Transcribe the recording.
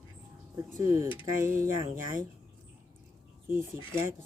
เพิ่นซื้อไก่ย่างยาย40ยายก็